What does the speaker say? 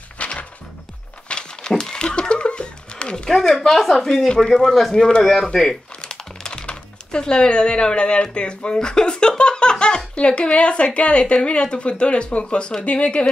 ¿Qué te pasa, Fini? ¿Por qué borras mi obra de arte? Esta es la verdadera obra de arte, Esponjoso. Lo que veas acá determina tu futuro, Esponjoso. Dime qué.